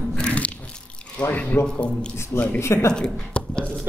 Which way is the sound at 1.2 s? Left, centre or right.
Left.